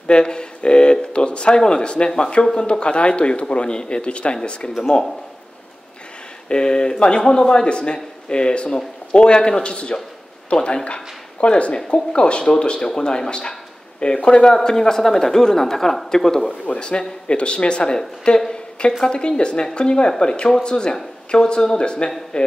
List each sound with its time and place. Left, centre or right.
0.1 s speech: left
6.5 s speech: left
16.4 s a woman's voice: left